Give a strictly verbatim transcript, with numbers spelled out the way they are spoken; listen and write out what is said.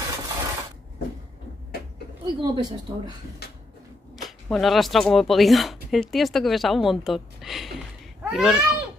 Uy, cómo pesa esto ahora. Bueno, he arrastrado como he podido el tiesto, que pesaba un montón. Y lo he...